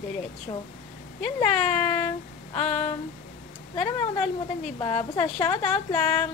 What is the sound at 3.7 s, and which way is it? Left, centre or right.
A woman's voice, left.